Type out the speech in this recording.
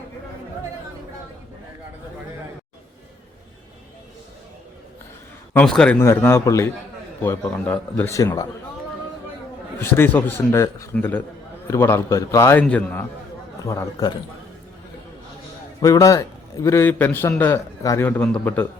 നമസ്കാരം. ഇന്ന് കരുനാഗപ്പള്ളി പോയപ്പോൾ കണ്ട ദൃശ്യങ്ങളാണ്. ഫിഷറീസ് ഓഫീസിന്റെ ഫ്രണ്ടിൽ ഒരുപാട് ആൾക്കാർ, പ്രായം ചെന്ന ഒരുപാട് ആൾക്കാരുണ്ട്. അപ്പോൾ ഇവിടെ ഇവർ ഈ പെൻഷന്റെ കാര്യമായിട്ട് ബന്ധപ്പെട്ട്